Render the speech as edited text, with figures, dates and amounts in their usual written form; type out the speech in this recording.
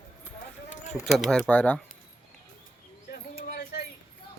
সুখচাঁদ ভাইয়ের পায়রা।